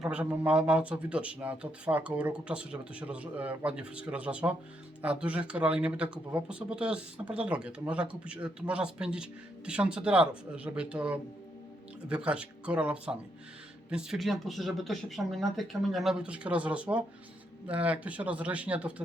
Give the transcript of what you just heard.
Problem, że mało, mało co widoczne, a to trwa około roku czasu, żeby to się ładnie wszystko rozrosło, a dużych korali nie będę kupował, po prostu, bo to jest naprawdę drogie. To można kupić, to można spędzić tysiące dolarów, żeby to wypchać koralowcami. Więc stwierdziłem po prostu, żeby to się przynajmniej na tych kamieniach nowych troszkę rozrosło. Jak to się rozrośnie, to wtedy